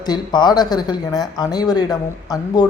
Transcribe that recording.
பாடகர்கள் என அனைவரிடமும் அன்போடு.